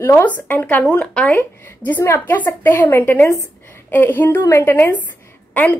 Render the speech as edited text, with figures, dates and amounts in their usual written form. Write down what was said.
laws and कानून आए, जिसमें आप कह सकते हैं maintenance, Hindu maintenance and